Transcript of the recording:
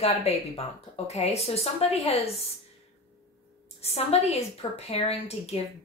Got a baby bump, okay? So somebody is preparing to give